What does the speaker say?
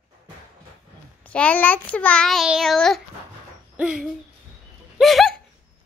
Charlotte, smile.